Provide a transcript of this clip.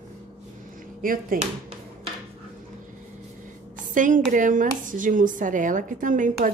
Eu tenho 100 gramas de mussarela, que também pode